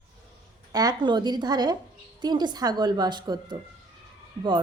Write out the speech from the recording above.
এক নদীর ধারে তিনটি ছাগল বাস করত। বড়।